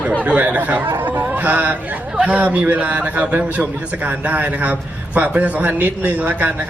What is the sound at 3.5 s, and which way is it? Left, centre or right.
Speech, right.